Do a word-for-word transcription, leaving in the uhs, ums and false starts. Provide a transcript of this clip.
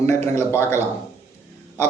முன்னேற்றங்களை பார்க்கலாம்.